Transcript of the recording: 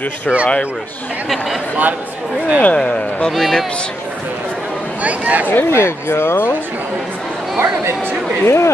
Just her iris. Yeah. Bubbly lips. There you go. Part of it too is Yeah.